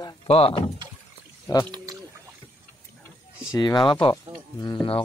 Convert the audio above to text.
Po. Oh. Si Mama po.